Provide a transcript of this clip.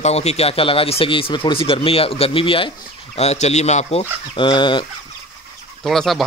बताऊंगा कि क्या क्या लगा जिससे कि इसमें थोड़ी सी गर्मी भी आए। चलिए मैं आपको थोड़ा सा।